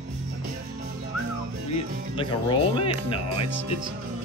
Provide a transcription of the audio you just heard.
Like a roll, mate? No, it's.